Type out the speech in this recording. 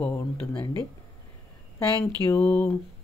బాగుంటుందండి. Thank you.